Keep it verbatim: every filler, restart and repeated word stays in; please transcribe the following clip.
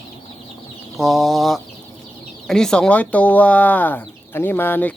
พอ อันนี้สองร้อยตัว อันนี้มาใน